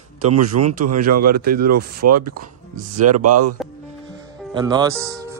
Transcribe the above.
Tamo junto, o Ranjão agora tá hidrofóbico, zero bala. É nóis.